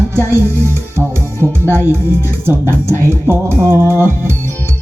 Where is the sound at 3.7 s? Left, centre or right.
Right.